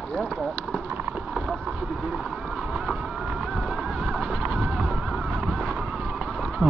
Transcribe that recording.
Yeah, but that's just the beginning.